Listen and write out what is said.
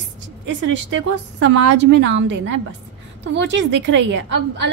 इस रिश्ते को समाज में नाम देना है बस। तो वो चीज़ दिख रही है। अब।